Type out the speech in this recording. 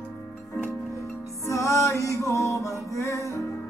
最後まで。